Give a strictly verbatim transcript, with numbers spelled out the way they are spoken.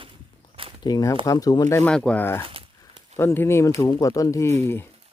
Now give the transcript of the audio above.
จริงนะครับ ความสูงมันได้มากกว่า ต้นที่นี่มันสูงกว่าต้นที่